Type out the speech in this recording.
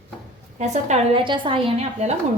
असं तळव्याच्या सहाय्याने आपल्याला मळून.